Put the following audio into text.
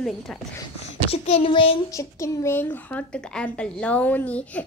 Wing time. Chicken wing, chicken wing, hot dog and bologna.